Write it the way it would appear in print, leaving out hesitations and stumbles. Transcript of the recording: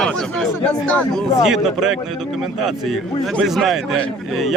Згідно проектної документації, ви знаєте,